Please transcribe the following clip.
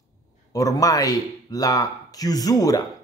Ormai la chiusura.